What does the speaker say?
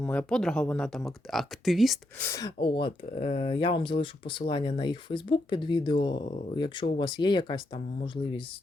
Моя подруга, вона там активіст. От, я вам залишу посилання на їх Фейсбук під відео. Якщо у вас є якась там можливість.